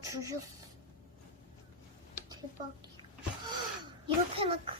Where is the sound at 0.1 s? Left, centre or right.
Centre.